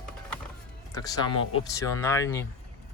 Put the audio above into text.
Так само опціональні.